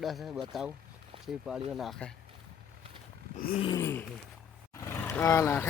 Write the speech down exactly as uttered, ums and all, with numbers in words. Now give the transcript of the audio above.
છે, બતાવું છે પાળીઓ નાખે. આ નાખે.